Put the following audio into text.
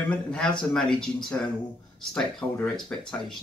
And how to manage internal stakeholder expectations.